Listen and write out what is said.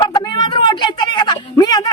మేమందరం ఓట్లు వేస్తేనే కదా మీ అందరూ.